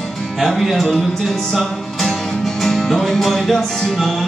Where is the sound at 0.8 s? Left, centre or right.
Centre.